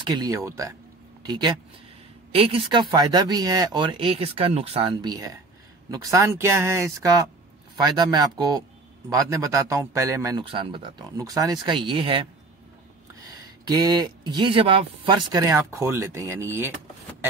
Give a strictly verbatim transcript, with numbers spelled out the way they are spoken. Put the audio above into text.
के लिए होता है, ठीक है। एक इसका फ़ायदा भी है और एक इसका नुकसान भी है। नुकसान क्या है इसका? फ़ायदा मैं आपको बाद में बताता हूँ, पहले मैं नुकसान बताता हूँ। नुकसान इसका ये है कि ये जब आप फ़र्ज़ करें आप खोल लेते हैं, यानी ये।